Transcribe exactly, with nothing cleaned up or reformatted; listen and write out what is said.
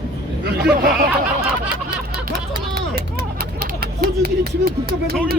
맞잖아. 허주길이 치면 국가 배달.